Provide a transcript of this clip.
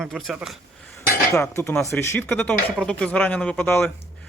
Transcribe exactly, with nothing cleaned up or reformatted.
Дверцятах. Так, тут у нас решітка для того, щоб продукти згорання не випадали.